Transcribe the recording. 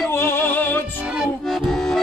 Očku.